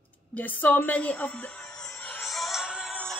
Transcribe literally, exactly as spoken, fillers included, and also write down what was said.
There's so many of the...